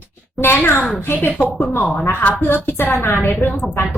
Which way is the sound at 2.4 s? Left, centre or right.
Left.